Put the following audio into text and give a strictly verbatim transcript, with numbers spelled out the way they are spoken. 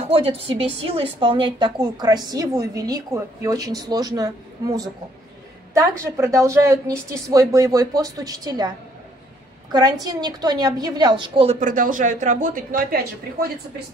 Находят в себе силы исполнять такую красивую, великую и очень сложную музыку. Также продолжают нести свой боевой пост учителя. Карантин никто не объявлял, школы продолжают работать, но опять же приходится.